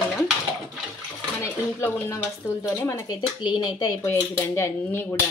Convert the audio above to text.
మన ఇంట్లో ఉన్న వస్తువులతోనే మనకైతే క్లీన్ అయితే అయిపోయాయి చూడండి అన్నీ కూడా.